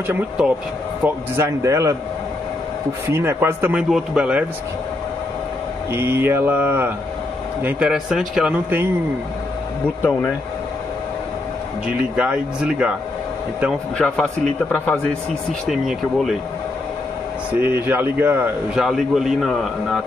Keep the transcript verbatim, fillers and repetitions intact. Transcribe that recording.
É muito top. O design dela, por fim, é quase o tamanho do outro Belevsky. E ela é interessante que ela não tem botão, né? De ligar e desligar. Então já facilita para fazer esse sisteminha que eu bolei. Você já liga, já ligo ali na, na